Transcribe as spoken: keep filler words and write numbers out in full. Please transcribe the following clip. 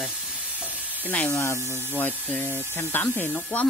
Cái này mà vòi than tắm thì nó quá.